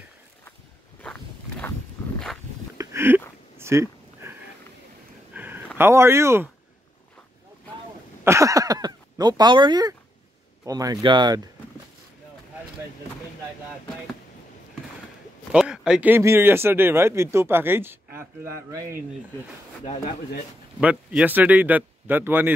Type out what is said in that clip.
See? How are you? No power. No power here? Oh my God. No, it hasn't been since midnight last night. Oh, I came here yesterday, right? With two package? After that rain, it just that was it. But yesterday that one is.